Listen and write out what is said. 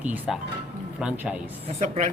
Franchise. Nasa